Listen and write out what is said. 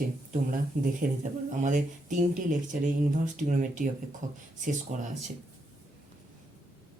তোমরা দেখে নিতে পারো। আমাদের তিনটে লেকচারে ইনভার্স ট্রিগোনোমেট্রি অপেক্ষক শেষ করা আছে।